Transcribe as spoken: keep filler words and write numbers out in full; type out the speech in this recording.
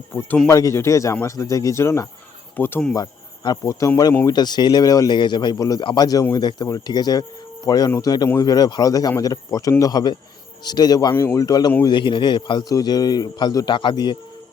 প্রথমবার গিয়েছিলো, ঠিক আছে, আমার সাথে যে গিয়েছিলো না প্রথমবার, আর প্রথমবারে মুভিটা সেই লেভেলে আবার লেগেছে ভাই। বললো আবার যাবো মুভি দেখতে, বললো ঠিক আছে, পরে নতুন একটা মুভি বেরোবে ভালো দেখে আমার যেটা পছন্দ হবে সেটাই যাবো। আমি উল্টো পাল্টা মুভি দেখি না, ঠিক আছে, ফালতু যে ফালতু টাকা দিয়ে।